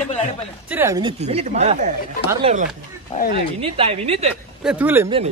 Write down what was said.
ಚಿರ ವಿನೀತ್. ವಿನೀತ್ ವಿನೀತ್. ಏ ತೂಲೆ ಮೇನೆ.